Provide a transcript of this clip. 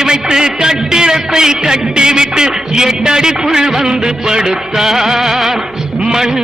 வைத்து கட்டிடத்தை கட்டிவிட்டு எட்டடிக்குள் வந்து படுத்தான். மண்.